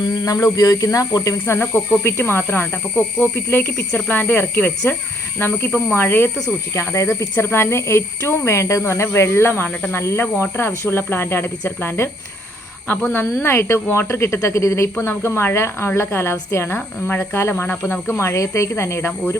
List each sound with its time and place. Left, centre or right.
0.3 s speech: left
14.9 s speech: left